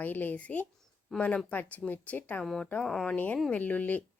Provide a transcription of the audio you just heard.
Oil వేసి మనం పచ్చిమిర్చి, టమోటా, ఆనియన్, వెల్లుల్లి.